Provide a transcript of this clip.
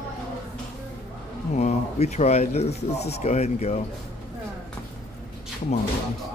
Well, we tried. Let's just go ahead and go. Come on, buddy.